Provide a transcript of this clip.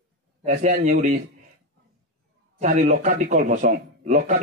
Te se anye guri 4 lokkadik kolpo song. Lokkadik.